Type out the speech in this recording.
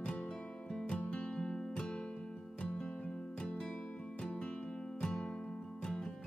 (no speech)